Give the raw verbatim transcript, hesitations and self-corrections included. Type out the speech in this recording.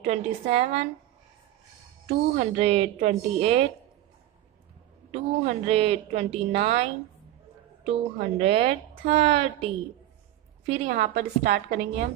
Twenty seven, two hundred twenty eight, two hundred twenty nine, two hundred thirty. फिर यहाँ पर start करेंगे हम।